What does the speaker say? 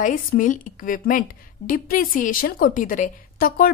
Rice mill equipment depreciation ಕೊಟ್ಟಿದ್ದಾರೆ. ತಕೊಳ್.